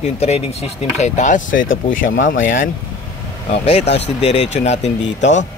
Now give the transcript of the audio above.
Yung trading system sa itaas. So ito po siya, ma'am. Ayan. Okay, tapos didiretso natin dito.